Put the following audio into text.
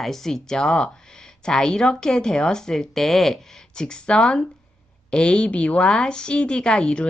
알 수 있죠. 자, 이렇게 되었을 때 직선 AB와 CD가 이루는